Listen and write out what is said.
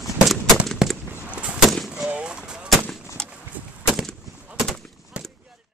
Go.